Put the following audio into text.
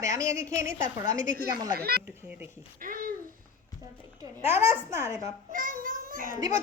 আমি আগে খেয়ে নিই, তারপর আমি দেখি কেমন লাগে। একটু খেয়ে দেখি। দাঁড়াস না রে বাপ, দিব।